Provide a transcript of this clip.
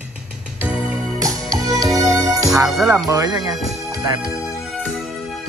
Hàng rất là mới nha anh em, đẹp.